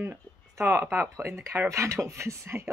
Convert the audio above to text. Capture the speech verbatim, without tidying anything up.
Thought about putting the caravan up for sale.